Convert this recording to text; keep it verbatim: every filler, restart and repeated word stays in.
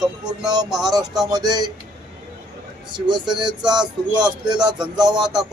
संपूर्ण महाराष्ट्रामध्ये शिवसेनेचा सुरू असलेला झंझावात आपण.